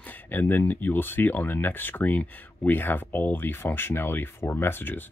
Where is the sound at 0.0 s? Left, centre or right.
Left.